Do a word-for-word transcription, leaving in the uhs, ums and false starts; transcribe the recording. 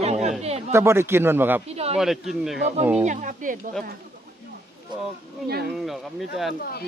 แต่บ่ได้กินมันบ่ครับ บ่ได้กินเลยครับ บ่มีหยังอัปเดตบ่คะ บ่มีหยังดอกครับมีแต่